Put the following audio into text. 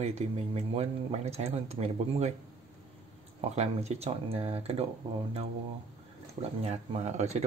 Thì tùy mình, mình muốn bánh nó cháy hơn thì mình là 40. Hoặc là mình sẽ chọn cái độ nâu, độ đậm nhạt mà ở chế độ.